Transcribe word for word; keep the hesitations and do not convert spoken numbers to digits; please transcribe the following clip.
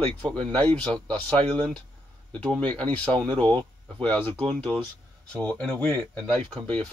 Like fucking knives, are they're silent. They don't make any sound at all, whereas a gun does. So in a way, a knife can be a